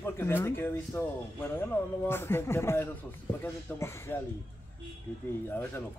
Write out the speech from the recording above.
Porque fíjate que he visto, bueno, yo no me voy a meter en tema de eso, porque es un tema social y a veces lo